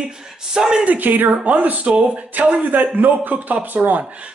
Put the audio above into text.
Some indicator on the stove telling you that no cooktops are on.